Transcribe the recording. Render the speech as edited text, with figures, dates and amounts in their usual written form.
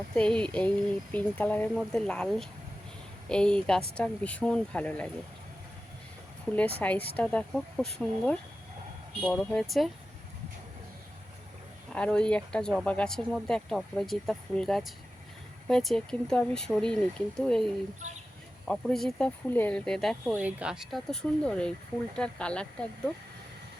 তো এই এই পিঙ্ক কালারের মধ্যে লাল এই গাছটা ভীষণ ভালো লাগে। ফুলের সাইজটা দেখো খুব সুন্দর বড় হয়েছে। আর ওই একটা জবা গাছের মধ্যে একটা অপরাজিতা ফুল গাছ হয়েছে, কিন্তু আমি সরিনি। কিন্তু এই অপরাজিতা ফুলের দেখো এই গাছটা তো সুন্দর, এই ফুলটার কালারটা একদম।